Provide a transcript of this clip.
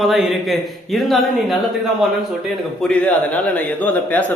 தான் இருக்கு. இருந்தாலும் நீ நல்லதுக்கு தான் பண்ணேன்னு சொல்லிட்டு எனக்கு புரியுது. அதனால நான் எதுவும் அதை பேச.